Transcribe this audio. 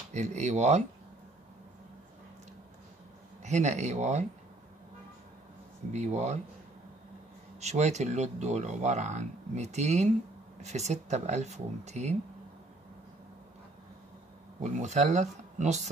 ال AY، هنا AY BY. شوية ال load دول عبارة عن 200 في 6 ب1200، والمثلث نص.